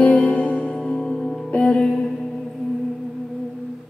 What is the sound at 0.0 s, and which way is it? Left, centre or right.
Music, left.